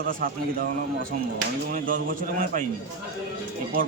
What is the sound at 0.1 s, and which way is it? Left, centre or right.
Speech, right.